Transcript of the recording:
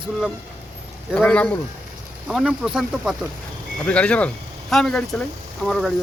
শুনলাম। আপনার নাম বলুন। আমার নাম প্রশান্ত পাতর। আপনি গাড়ি চালান? হ্যাঁ, আমি গাড়ি চালাই, আমারও গাড়ি।